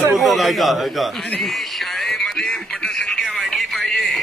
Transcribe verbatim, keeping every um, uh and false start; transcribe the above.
बोलतात, ऐका ऐका. आणि शाळेमध्ये पटसंख्या वाढली पाहिजे.